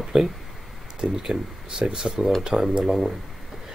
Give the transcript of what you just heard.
Properly, then you can save yourself a lot of time in the long run.